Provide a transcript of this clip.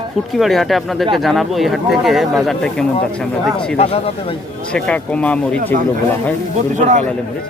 ফুটকিবাড়ি হাটে আপনাদেরকে জানাবো এই হাট থেকে বাজারটা কেমন যাচ্ছে। আমরা দেখছি ছেঁকা কমা মরিচ যেগুলো বলা হয়, দুর্বল কালালে মরিচ।